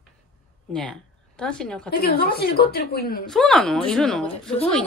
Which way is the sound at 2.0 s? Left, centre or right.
Left.